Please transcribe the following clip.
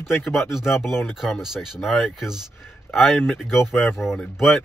Think about this down below in the comment section, all right? Because I ain't meant to go forever on it. But